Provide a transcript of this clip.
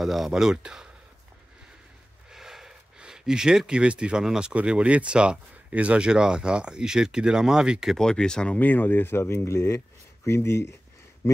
Da Balorda. I cerchi questi fanno una scorrevolezza esagerata, i cerchi della Mavic poi pesano meno dei Sarringlé, quindi